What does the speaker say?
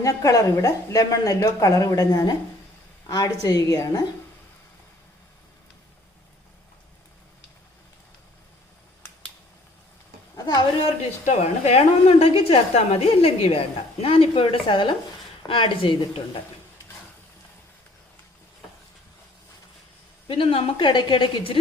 മഞ്ഞ കളർ ഇവിടെ, lemon yellow colour ഇവിടെ ഞാൻ ആഡ് ചെയ്യുകയാണ്. അത് അവരവരുടെ ഇഷ്ടമാണ്, വേണമെന്നുണ്ടെങ്കിൽ ചേർത്താൽ മതി, അല്ലെങ്കിൽ വേണ്ട. ഞാനിപ്പോൾ ഇവിടെ ശകലം ആഡ് ചെയ്തിട്ടുണ്ട്. പിന്നെ നമുക്ക് ഇടയ്ക്കിടയ്ക്ക് ഇച്ചിരി